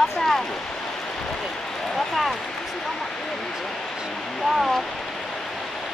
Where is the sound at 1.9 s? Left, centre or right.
Centre.